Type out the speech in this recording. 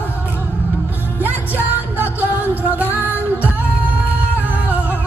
Viaggiando contro vento.